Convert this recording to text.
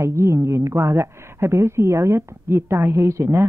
係依然懸掛嘅，係表示有一熱帶氣旋呢。